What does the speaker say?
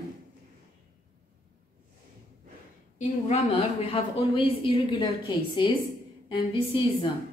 In grammar, we have always irregular cases, and this is